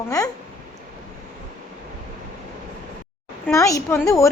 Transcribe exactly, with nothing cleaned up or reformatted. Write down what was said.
நான் இப்போ வந்து ஒரு